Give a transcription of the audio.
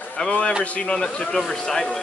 I've only ever seen one that tipped over sideways.